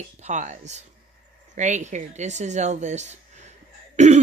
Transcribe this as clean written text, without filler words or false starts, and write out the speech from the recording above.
Paws. Right here. This is Elvis.